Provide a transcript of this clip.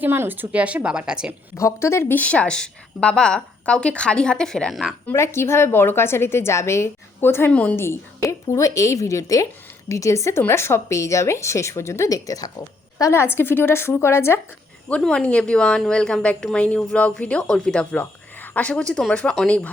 মানুষ ছুটে আসে বাবার কাছে। ভক্তদের বিশ্বাস, বাবা কাউকে খালি হাতে ফেরান না। তোমরা কিভাবে বড় কাছারিতে যাবে, কোথায় মন্দির, পুরো এই ভিডিওতে ডিটেলসে তোমরা সব পেয়ে যাবে, শেষ পর্যন্ত দেখতে থাকো। তাহলে আজকে ভিডিওটা শুরু করা যাক। Good morning everyone, welcome back to my new vlog video, Arpita vlog. আশা করছি তোমরা সবাই অনেক